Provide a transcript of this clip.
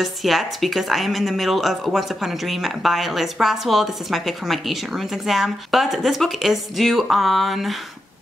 Just yet because I am in the middle of Once Upon a Dream by Liz Braswell. This is my pick for my Ancient Runes exam. But this book is due on